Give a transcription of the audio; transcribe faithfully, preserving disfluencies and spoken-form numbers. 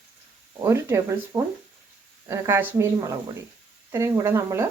ഒരു table spoon Kashmiri മുളക് പൊടി. ഇത്രയും കൂടെ നമ്മൾ.